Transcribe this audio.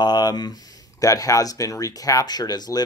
that has been recaptured as